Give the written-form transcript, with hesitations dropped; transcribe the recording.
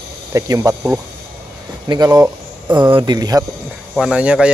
TQ40. Ini kalau dilihat warnanya kayak